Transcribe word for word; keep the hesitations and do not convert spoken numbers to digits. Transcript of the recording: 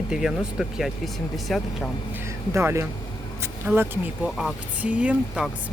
дев'яносто п'ять, вісімдесят грам. Далі Лакмі по акції. Так, з